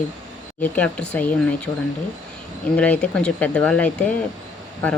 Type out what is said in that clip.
Helicopters అవి ఉన్నాయి చూడండి. ఇందులో అయితే కొంచెం పెద్దవాళ్ళు అయితే.